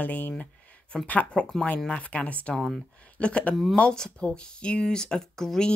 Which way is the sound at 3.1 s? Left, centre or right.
Left.